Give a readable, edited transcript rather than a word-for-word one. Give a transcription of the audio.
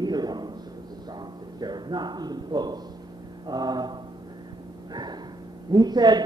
Neither one was as strong as Fitzgerald, not even close. He said,